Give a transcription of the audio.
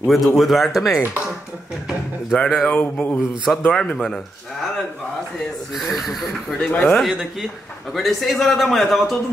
O Eduardo também. O Eduardo só dorme, mano. Ah, nossa, eu acordei mais cedo aqui. Acordei 6 horas da manhã, tava todo